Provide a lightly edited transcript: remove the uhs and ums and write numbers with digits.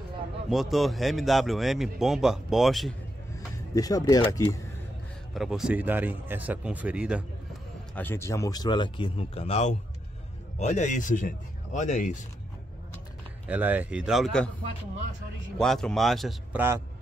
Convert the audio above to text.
Motor MWM, bomba Bosch. Deixa eu abrir ela aqui para vocês darem essa conferida. A gente já mostrou ela aqui no canal. Olha isso, gente. Olha isso. Ela é hidráulica, quatro marchas para